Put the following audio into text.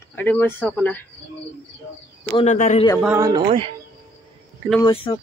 ᱟᱹᱰᱤ ᱢᱚᱡᱽ ᱥᱚ ᱠᱟᱱᱟ᱾ ᱚᱱᱟ ᱫᱟᱨᱮ ᱨᱮᱭᱟᱜ ᱵᱟᱦᱟ ᱱᱚᱜᱼᱚᱭ ᱛᱤᱱᱟᱹᱜ ᱢᱚᱡᱽ ᱥᱚ᱾